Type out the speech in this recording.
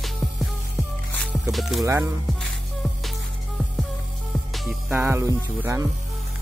Kebetulan kita luncuran.